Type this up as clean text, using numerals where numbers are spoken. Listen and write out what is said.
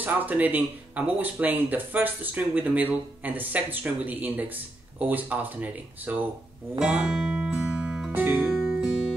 Alternating, I'm always playing the first string with the middle and the second string with the index, always alternating. So 1, 2.